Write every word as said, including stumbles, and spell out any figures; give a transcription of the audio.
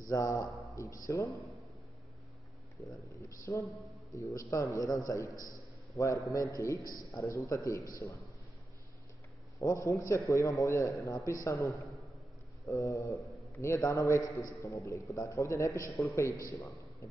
Za y, jedan y i uvrštavam jedan za x. Ovaj argument je x, a rezultat je y. Ova funkcija koju imam ovdje napisanu e, nije dana u eksplicitnom obliku. Dakle, ovdje ne piše koliko je y.